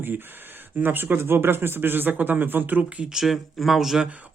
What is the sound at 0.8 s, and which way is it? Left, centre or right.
Speech, right.